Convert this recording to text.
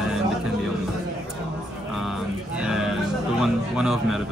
And the Chamioma. And the one of Meta.